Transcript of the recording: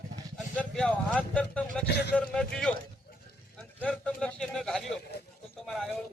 अन जर भियाव आज जर तम लक्ष जर न दियो, अन जर तम लक्ष न घालियो, तो तमारा आयेवाळो।